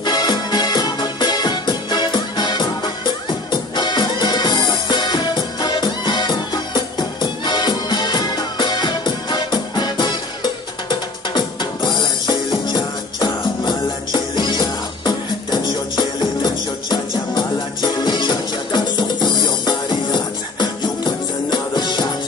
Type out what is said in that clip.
Bala chili cha cha, bala chili cha. Dance your chili, dance your cha cha, bala chili cha cha. Dance so feel your body hot. You got another shot.